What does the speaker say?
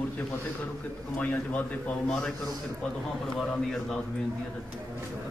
مورچے فتح کرو، کرت کمائیاں چ وادھے پاؤ۔ مہاراج کرو کرپا، دوہاں پریواراں دی ارداس بینتی ہے سچے پاتشاہ۔